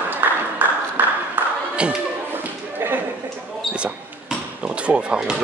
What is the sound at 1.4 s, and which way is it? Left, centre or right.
Clapping, right.